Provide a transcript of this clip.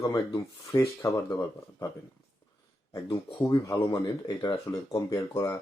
একদম ফ্রেশ খাবার দাবার পাবেন, একদম খুবই ভালো মানের। এটা আসলে কম্পেয়ার করা।